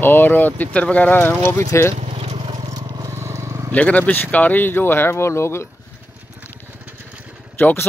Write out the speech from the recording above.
और तितर वगैरह हैं वो भी थे, लेकिन अभी शिकारी जो है वो लोग चौकस।